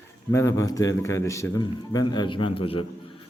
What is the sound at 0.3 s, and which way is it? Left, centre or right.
A man's voice, centre.